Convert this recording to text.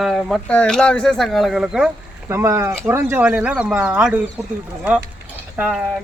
மற்ற எல்லா விசேஷ காலங்களுக்கும் நம்ம குறைஞ்ச விலையில் நம்ம ஆடு கொடுத்துக்கிட்டு இருக்கோம்.